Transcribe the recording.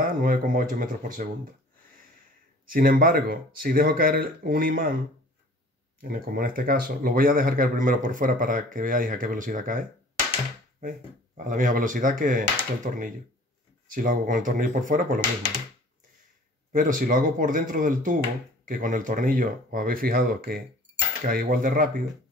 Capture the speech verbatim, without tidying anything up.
nueve coma ocho metros por segundo. Sin embargo, si dejo caer un imán, como en este caso, lo voy a dejar caer primero por fuera para que veáis a qué velocidad cae. ¿Veis? A la misma velocidad que, que el tornillo. Si lo hago con el tornillo por fuera, pues lo mismo. Pero si lo hago por dentro del tubo, que con el tornillo os habéis fijado que cae igual de rápido,